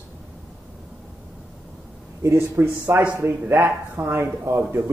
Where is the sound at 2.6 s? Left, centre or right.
Right.